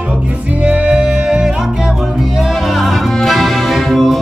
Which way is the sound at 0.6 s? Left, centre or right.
Right.